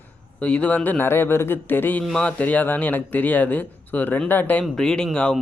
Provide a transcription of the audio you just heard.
So இது வந்து நிறைய பேருக்கு தெரியுமா தெரியாதான்னு எனக்கு தெரியாது. ஸோ ரெண்டாவது டைம் ப்ரீடிங் ஆகும்.